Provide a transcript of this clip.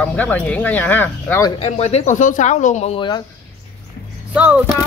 Rất là nhuyễn cả nhà ha. Rồi em quay tiếp con số 6 luôn mọi người ơi. Số 6.